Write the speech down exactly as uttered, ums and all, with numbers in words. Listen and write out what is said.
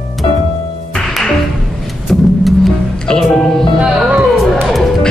Hello. Hello.